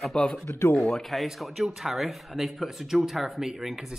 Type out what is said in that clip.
Above the door, okay? It's got a dual tariff, and they've put us a dual tariff meter in because